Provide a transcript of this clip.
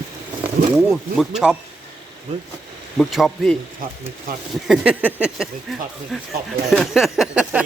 โอ้หมึกช็อป หมึก หมึกช็อปพี่ มึกช็อตมึกช็อต มึกช็อตมึกช็อปอะไร